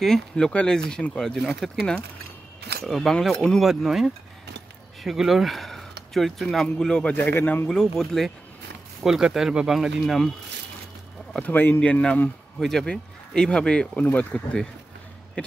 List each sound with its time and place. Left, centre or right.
0.0 s speech: centre
3.6 s speech: centre
7.2 s speech: left
7.6 s speech: centre
11.3 s speech: left